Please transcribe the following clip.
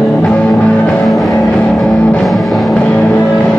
(no speech)